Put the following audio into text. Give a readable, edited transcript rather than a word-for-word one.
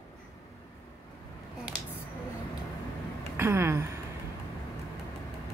That's